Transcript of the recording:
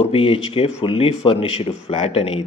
4 BHK fully furnished flat అనేది.